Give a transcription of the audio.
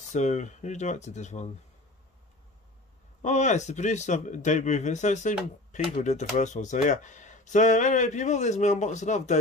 So, who directed this one? Oh yeah, it's the producer of Don't Breathe. So the same people did the first one, so yeah. So anyway, people, this is my unboxing of Don't